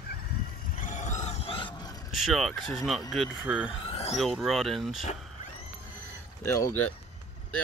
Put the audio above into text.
Shocks is not good for the old rod ends. They all got.